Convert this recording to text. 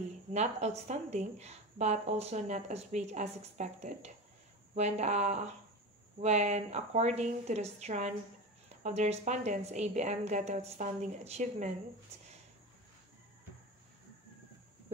Not outstanding, but also not as weak as expected. When according to the strand of the respondents, ABM got outstanding achievement.